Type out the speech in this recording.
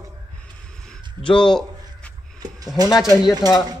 जो होना चाहिए था।